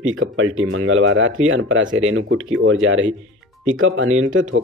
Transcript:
Pickup पलटी। मंगलवार रात्रि अनपरा से रेणुकूट की ओर जा रही पिकअप अनियंत्रित।